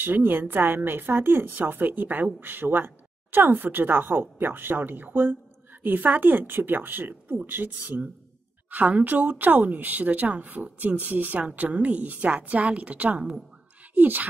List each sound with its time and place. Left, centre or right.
0.0 s speech: right